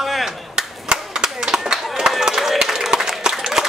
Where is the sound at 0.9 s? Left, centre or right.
Centre.